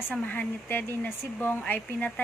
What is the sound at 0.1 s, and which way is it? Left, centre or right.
A woman's voice, centre.